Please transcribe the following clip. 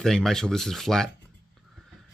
Thing, make sure this is flat.